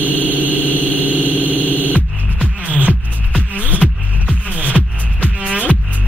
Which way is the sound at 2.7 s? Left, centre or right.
Right.